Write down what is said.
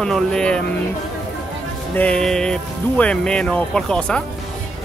Sono le 2 meno qualcosa.